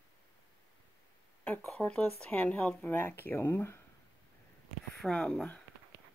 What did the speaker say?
A cordless handheld vacuum from